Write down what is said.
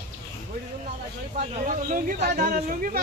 লুঙ্গি পায়ে ধরে, লুঙ্গি।